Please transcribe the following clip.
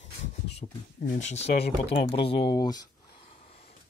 Чтобы меньше сажи потом образовывалось.